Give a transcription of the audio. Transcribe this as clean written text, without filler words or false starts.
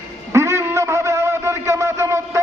বিভিন্নভাবে আমাদেরকে মাঝে মধ্যে।